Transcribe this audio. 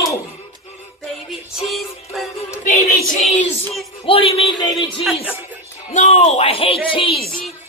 Baby cheese balloon. Baby cheese? What do you mean, baby cheese? No, I hate cheese.